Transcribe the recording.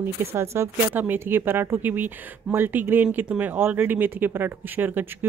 उन्हीं के साथ सर्व किया था। मेथी के पराठों की भी मल्टीग्रेन की तो मैं ऑलरेडी मेथी के पराठों की शेयर कर चुकी।